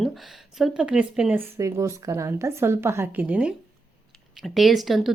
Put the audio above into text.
ಸ್ವಲ್ಪ ಕ್ರಿಸ್ಪಿನೆಸ್ಸಿಗೋಸ್ಕರ ಅಂತ ಸ್ವಲ್ಪ ಹಾಕಿದ್ದೀನಿ. ಟೇಸ್ಟ್ ಅಂತೂ.